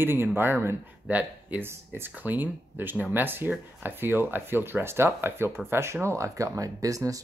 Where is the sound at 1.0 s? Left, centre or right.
Right.